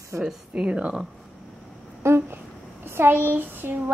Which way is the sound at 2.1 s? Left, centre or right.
Right.